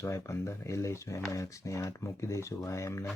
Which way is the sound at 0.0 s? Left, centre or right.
Left.